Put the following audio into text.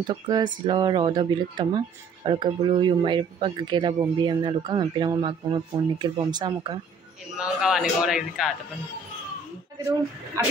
Tokké silo rodo bilík toma. Odokké bulu yumai pé gígela bombi émna lukang, émpila ngo magbomé phone nikil bomsa moka. Mang kawane gora di katokan.